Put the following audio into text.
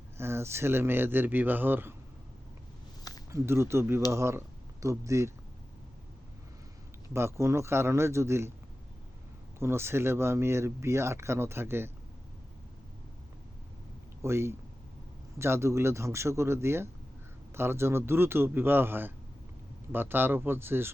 ছেলে মেয়েদের বিবাহর দ্রুত বিবাহর তবদির বা কোনো কারণে যদি কোনো ছেলে বা মেয়ের বিয়ে আটকানো থাকে, ওই জাদুগুলো ধ্বংস করে দিয়ে তার জন্য দ্রুত বিবাহ হয় বা তার উপর যে।